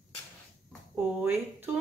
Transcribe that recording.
8.